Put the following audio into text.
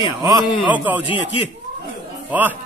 Ó, ó o caldinho aqui. Ó.